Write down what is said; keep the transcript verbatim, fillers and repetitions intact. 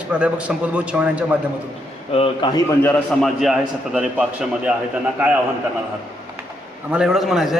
प्राध्यापक संपतभाऊ चव्हाण यांच्या माध्यमातून. अ, काही बंजारा समाज जे आहे सत्ताधारी पक्षामध्ये आहे, त्यांना काय आव्हान करणार आहात? आम्हाला एवढंच म्हणायचं आहे.